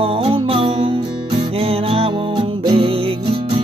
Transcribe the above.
Won't moan and I won't beg.